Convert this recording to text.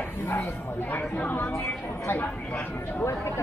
はい。